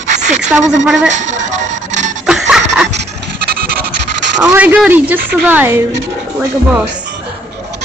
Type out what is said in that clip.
6 levels in front of it. Oh my god, he just survived like a boss.